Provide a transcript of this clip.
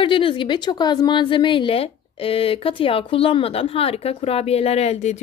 Gördüğünüz gibi çok az malzeme ile katı yağ kullanmadan harika kurabiyeler elde ediyoruz.